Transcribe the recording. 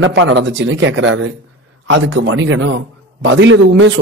என்னப்பா நடந்துச்சுன்னு கேக்குறாரு. அதுக்கு வணிகனும் பதில் எதுவுமே